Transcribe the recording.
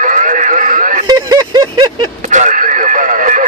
Bye, good night. I see you. Bye.